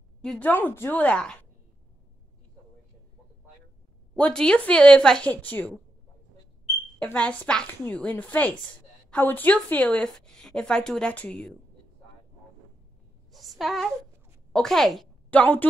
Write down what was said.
You don't do that. What do you feel if I hit you? If I smack you in the face? How would you feel if I do that to you? Sad? Okay, don't do.